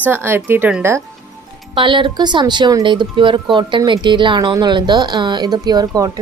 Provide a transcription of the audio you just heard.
എത്തിയിട്ടുണ്ട്. പലർക്കും സംശയമുണ്ട് ഇത് pure cotton material ആണോ എന്നുള്ളത്. ഇത് പ്യുവർ കോട്ടൺ.